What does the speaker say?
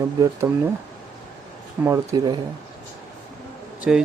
Update તમને મળતી રહે. જય.